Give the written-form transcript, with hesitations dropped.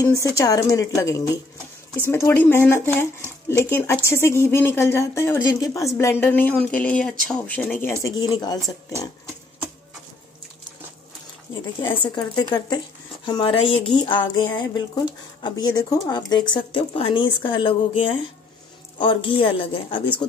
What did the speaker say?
3 से 4 मिनट लगेंगी। इसमें थोड़ी मेहनत है, लेकिन अच्छे से घी भी निकल जाता है। और जिनके पास ब्लेंडर नहीं है उनके लिए ये अच्छा ऑप्शन है कि ऐसे घी निकाल सकते हैं। ये देखिए, ऐसे करते करते हमारा ये घी आ गया है बिल्कुल। अब ये देखो, आप देख सकते हो पानी इसका अलग हो गया है और घी अलग है। अब इसको